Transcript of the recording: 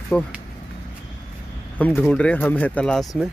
तो हम ढूंढ रहे हैं, हम हैं तलाश में।